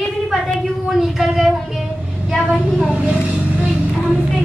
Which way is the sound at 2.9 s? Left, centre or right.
Right.